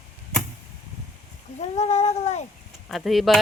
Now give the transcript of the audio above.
कशाला लढायला लागलाय? आता ही बघा.